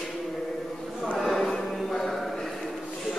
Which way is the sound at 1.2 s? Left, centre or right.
Centre.